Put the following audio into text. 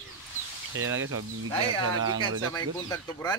Kaya na guys, mabibigyan Ay, siya ng relief gikan sa may goods. buntag tuburan.